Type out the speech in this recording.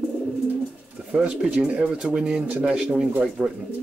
The first pigeon ever to win the International in Great Britain.